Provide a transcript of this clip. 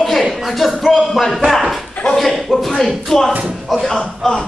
Okay, I just broke my back. Okay, we're playing doctor. Okay.